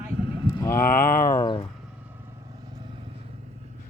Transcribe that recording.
ว้าว